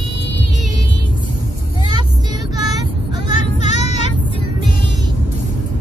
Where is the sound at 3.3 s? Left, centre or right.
Left.